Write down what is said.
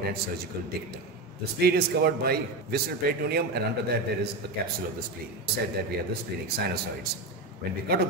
And surgical dictum. The spleen is covered by visceral peritoneum, and under that there is a capsule of the spleen. Said that we have the splenic sinusoids. When we cut